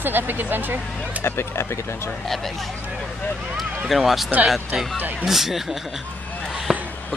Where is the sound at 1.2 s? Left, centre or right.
Left.